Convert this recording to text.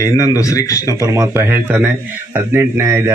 ಇನ್ನೊಂದು ಶ್ರೀಕೃಷ್ಣ ಪರಮಾತ್ಮ ಹೇಳ್ತಾನೆ 18ನೇ.